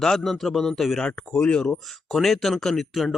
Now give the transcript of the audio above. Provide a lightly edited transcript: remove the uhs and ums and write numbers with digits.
ಅದಾದ ನಂತರ ಬಂದಂಥ ವಿರಾಟ್ ಕೊಹ್ಲಿ ಅವರು ಕೊನೆ ತನಕ ನಿಂತ್ಕೊಂಡು.